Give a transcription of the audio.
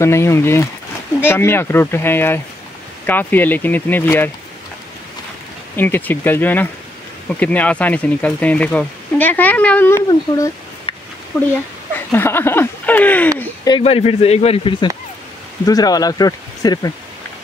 तो नहीं होंगे, कम ही अखरोट है यार, काफ़ी है, लेकिन इतने भी यार इनके छिग्गल जो है ना वो कितने आसानी से निकलते हैं। देखो देखा यार मैं मुंह फुड़िया। एक बारी फिर से, एक बारी फिर से दूसरा वाला अखरोट सिर्फ।